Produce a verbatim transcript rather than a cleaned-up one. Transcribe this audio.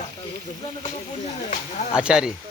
आचारी.